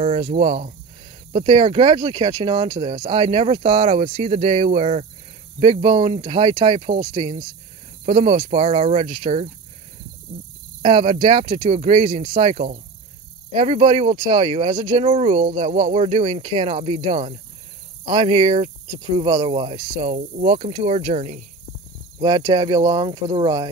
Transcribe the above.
As well. But they are gradually catching on to this. I never thought I would see the day where big-boned, high-type Holsteins, for the most part, are registered, have adapted to a grazing cycle. Everybody will tell you, as a general rule, that what we're doing cannot be done. I'm here to prove otherwise. So welcome to our journey. Glad to have you along for the ride.